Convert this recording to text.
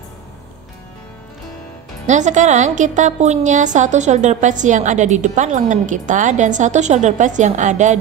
Nah, sekarang kita punya satu shoulder patch yang ada di depan lengan kita dan satu shoulder patch yang ada